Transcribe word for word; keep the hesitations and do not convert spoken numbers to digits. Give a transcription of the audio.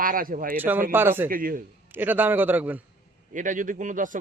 পার আছে ভাই, এটা ছয় মণ পার আছে। কেজি হবে। এটা দামে কত রাখবেন? এটা যদি কোনো দর্শক।